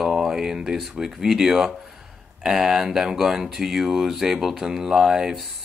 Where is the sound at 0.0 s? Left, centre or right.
Centre.